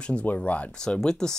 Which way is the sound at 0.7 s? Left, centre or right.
Centre.